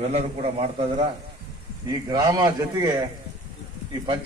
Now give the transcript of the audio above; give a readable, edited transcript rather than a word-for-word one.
ಎಲ್ಲರೂ ಕೂಡ ಮಾಡ್ತಾ ಇದ್ದೀರಾ. ಈ ಗ್ರಾಮ ಜೊತೆಗೆ ಈ.